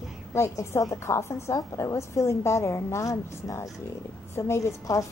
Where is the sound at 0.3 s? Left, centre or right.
Left.